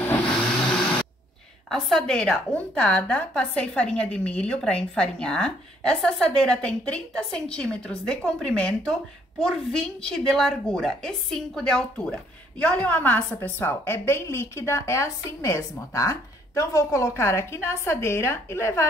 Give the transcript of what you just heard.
Assadeira untada, passei farinha de milho para enfarinhar. Essa assadeira tem 30 centímetros de comprimento por 20 de largura e 5 de altura. E olha a massa, pessoal, é bem líquida, é assim mesmo, tá? Então, vou colocar aqui na assadeira e levar